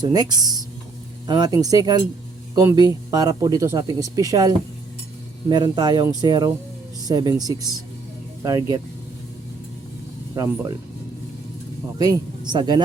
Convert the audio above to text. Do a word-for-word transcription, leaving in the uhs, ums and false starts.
So next, ang ating second combi para po dito sa ating special, meron tayong zero seven six target rumble. Okay, sa